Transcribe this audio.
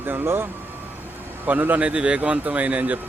పనులు అనేది వేగవంతమైనాయి అని.